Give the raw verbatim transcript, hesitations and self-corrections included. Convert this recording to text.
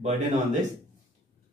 Burden on this.